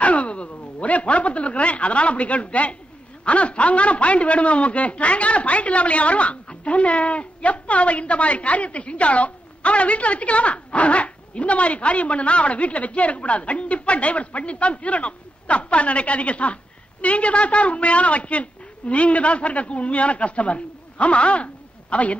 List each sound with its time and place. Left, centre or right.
0.0 s a woman's voice: left